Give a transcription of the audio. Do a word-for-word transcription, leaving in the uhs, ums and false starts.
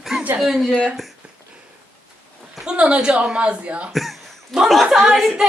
Önce. Bundan acı olmaz ya. Bana tarihte.